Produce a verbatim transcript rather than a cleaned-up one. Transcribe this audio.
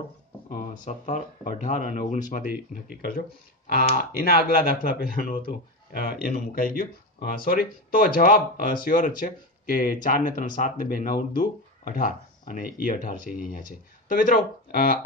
સત્તર, અઢાર અને ઓગણીસમાંથી નક્કી કરજો. આ એના આગલા દાખલા પહેલાંનું હતું, એનું મુકાઈ ગયું, સોરી. તો જવાબ શ્યોર જ છે કે ચાર ને ત્રણ સાત ને બે નવ દુ અઢાર, અને એ અઢાર છે એ અહીંયા છે. તો મિત્રો.